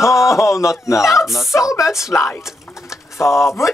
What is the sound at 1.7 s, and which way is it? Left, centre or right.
Speech, left.